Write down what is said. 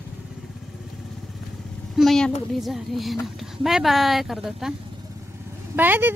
मैया लोग भी जा रही है ना। बाय बाय कर दो। बाय दीदी।